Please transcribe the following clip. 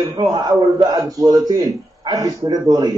Muxuu ahaa awalba aad iswadateen cafis kaga doonaya.